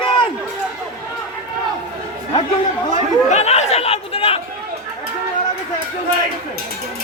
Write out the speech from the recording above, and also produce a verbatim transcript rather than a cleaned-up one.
একজন মারা গেছে, একজন মারা গেছে।